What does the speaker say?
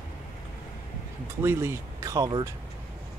Completely covered.